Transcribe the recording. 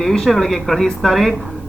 ದೇಶಗಳಿಗೆ ಕಳುಹಿಸ್ತಾರೆ.